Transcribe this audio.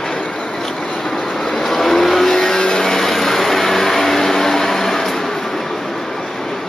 (no speech)